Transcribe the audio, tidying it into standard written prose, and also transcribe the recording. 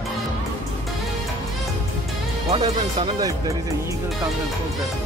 What happens, Sananda, if there is an eagle comes and poke that?